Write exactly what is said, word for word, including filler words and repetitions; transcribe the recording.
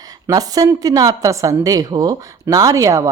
నస్సంతి నాత్ర సందేహో నార్యా.